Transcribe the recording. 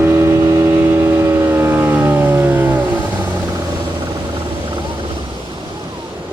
(no speech)